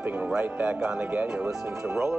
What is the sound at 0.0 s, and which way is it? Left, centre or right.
Speech, centre.